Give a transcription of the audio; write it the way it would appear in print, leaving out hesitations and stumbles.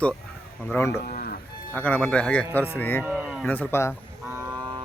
ಒಂದು ರೌಂಡು ಹಾಕೋಣ ಬನ್ನಿರಿ, ಹಾಗೆ ತೋರಿಸ್ತೀನಿ ಇನ್ನೊಂದು ಸ್ವಲ್ಪ.